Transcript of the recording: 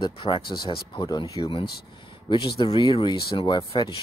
That Praxus has put on humans, which is the real reason why fetish